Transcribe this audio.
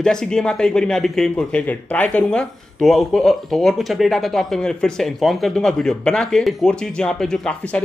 जैसी गेम आता है एक बार मैं अभी गेम को खेल के ट्राई करूंगा, तो और कुछ अपडेट आता है तो आपको मैं फिर से इन्फॉर्म कर दूंगा वीडियो बना के। एक और चीज यहाँ पे जो काफी सारे